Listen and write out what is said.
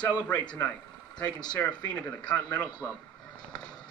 Celebrate tonight, taking Serafina to the Continental Club.